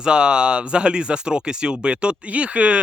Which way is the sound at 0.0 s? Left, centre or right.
Right.